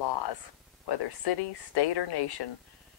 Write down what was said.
Laws, whether city, state, or nation.